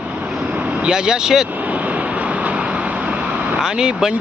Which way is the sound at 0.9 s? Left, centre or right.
Centre.